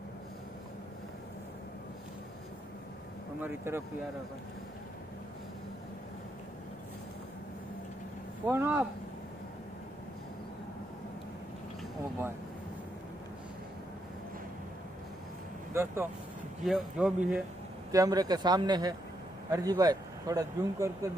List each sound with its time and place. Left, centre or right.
3.4 s speech: centre
8.5 s speech: centre
15.7 s speech: centre
17.9 s speech: centre